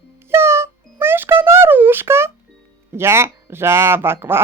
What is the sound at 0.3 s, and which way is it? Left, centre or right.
Music, right.